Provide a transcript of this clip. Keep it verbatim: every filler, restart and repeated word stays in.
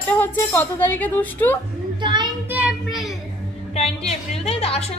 এটা হচ্ছে কত তারিখে দুষ্টু? Twenty April. Twenty April, তাই তো? আসল।